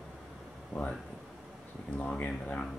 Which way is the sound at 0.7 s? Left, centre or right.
Left.